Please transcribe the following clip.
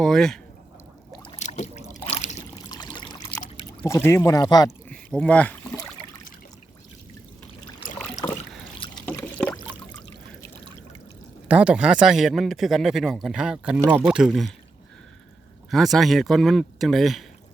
ย ปกติบ่น่าพลาด ผมว่า แต่เราต้องหาสาเหตุมันคือกันเด้อพี่น้อง คันหา คันลอบบ่ถืกนี่ หาสาเหตุก่อนมันจั่งใด